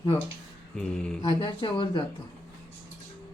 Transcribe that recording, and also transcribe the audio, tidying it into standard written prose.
हो. हजारच्या वर जातो.